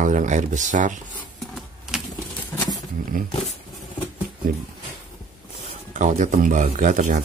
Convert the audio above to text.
Aliran air besar. Ini kawatnya tembaga ternyata.